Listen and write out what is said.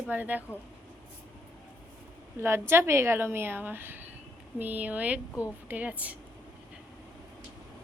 এবারে দেখো লজ্জা পেয়ে গেল মেয়ে আমার, মেয়ে ওয়ে গোপ উঠে গেছে।